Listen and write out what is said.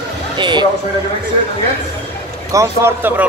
E Comfort Pro.